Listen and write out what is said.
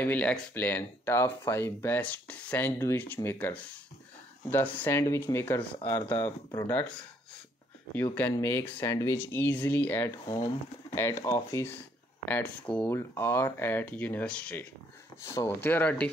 I will explain top 5 best sandwich makers. The sandwich makers are the products you can make sandwich easily at home, at office, at school or at university. So there are